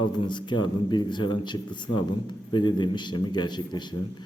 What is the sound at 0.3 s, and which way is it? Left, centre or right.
A man's voice, centre.